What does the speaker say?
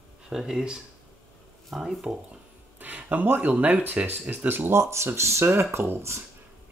for his eyeball. And what you'll notice is there's lots of circles.